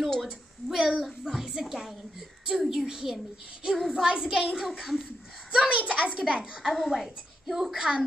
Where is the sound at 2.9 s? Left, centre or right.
Centre.